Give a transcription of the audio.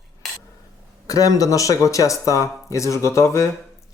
Krem do naszego ciasta jest już gotowy.